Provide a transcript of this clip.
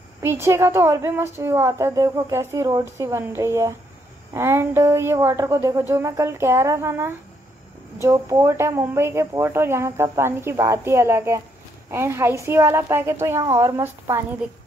पीछे का तो और भी मस्त व्यू आता है, देखो कैसी रोड सी बन रही है। एंड ये वाटर को देखो, जो मैं कल कह रहा था ना, जो पोर्ट है मुंबई के पोर्ट और यहाँ का पानी की बात ही अलग है। एंड हाईसी वाला पैक है तो यहाँ और मस्त पानी दिख।